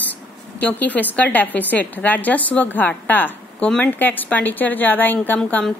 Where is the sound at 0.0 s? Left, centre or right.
Left.